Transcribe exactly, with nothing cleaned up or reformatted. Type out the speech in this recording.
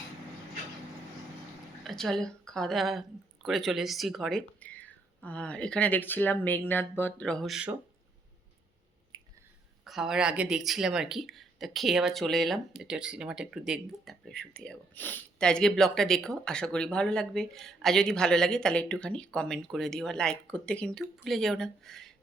চলো, খাওয়া দাওয়া করে চলে এসেছি ঘরে। আর এখানে দেখছিলাম মেঘনাদ বধ রহস্য, খাওয়ার আগে দেখছিলাম আর কি। তা খেয়ে আবার চলে এলাম, এটা সিনেমাটা একটু দেখবো, তারপরে শুতে যাবো। তা আজকে ব্লগটা দেখো, আশা করি ভালো লাগবে। আর যদি ভালো লাগে তাহলে একটুখানি কমেন্ট করে দিও, আর লাইক করতে কিন্তু ভুলে যেও না।